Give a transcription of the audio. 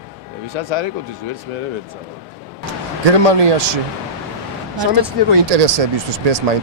ვისაც არ ეკუთვნის, ვერც მერე ვერ წავა. გერმანიაში. სამეცნიერო ინტერესებისთვის.